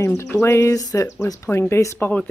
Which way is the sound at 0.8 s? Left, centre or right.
Left.